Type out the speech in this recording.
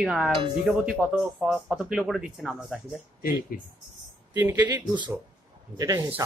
বিঘা প্রতি কত কত কিলো করে দিচ্ছেন আপনার চাষিদের? 3 KG. 3 KG 200, এটা হিসাব।